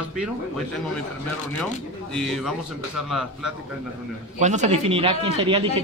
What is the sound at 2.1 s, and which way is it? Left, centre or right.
A man's voice, centre.